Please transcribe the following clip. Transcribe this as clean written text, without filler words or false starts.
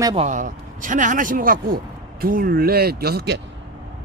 해봐. 참외 하나 심어갖고 둘, 넷, 여섯 개.